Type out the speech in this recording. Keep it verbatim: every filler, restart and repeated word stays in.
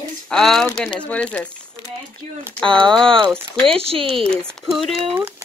Oh, goodness. What is this? Oh, squishies. Poodoo.